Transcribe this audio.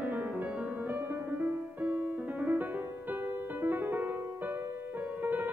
(no speech)